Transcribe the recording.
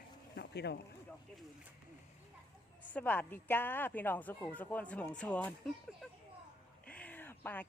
เนาะพี่น้อง สวัสดีจ้าพี่น้องสุขุสุคนสมองสวอน มา